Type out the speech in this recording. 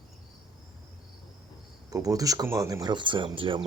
Побудеш командним гравцем для